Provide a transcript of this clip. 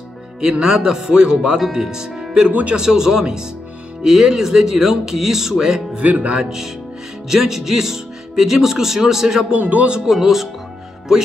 E nada foi roubado deles. Pergunte a seus homens, e eles lhe dirão que isso é verdade. Diante disso, pedimos que o Senhor seja bondoso conosco, pois